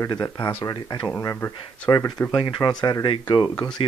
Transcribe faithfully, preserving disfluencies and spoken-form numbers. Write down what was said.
Or did that pass already? I don't remember. Sorry, but if they're playing in Toronto Saturday, go go see.